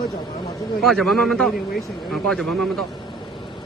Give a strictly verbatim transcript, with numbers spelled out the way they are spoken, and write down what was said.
挂脚板慢慢倒，啊，挂脚板慢慢倒。